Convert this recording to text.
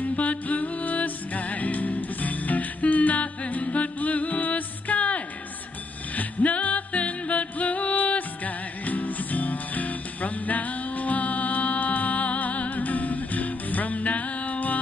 But blue skies, nothing but blue skies, nothing but blue skies. From now on, from now